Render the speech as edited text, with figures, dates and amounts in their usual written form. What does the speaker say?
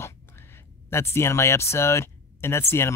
That's the end of my episode, and that's the end of